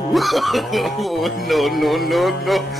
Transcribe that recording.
No, no, no, no.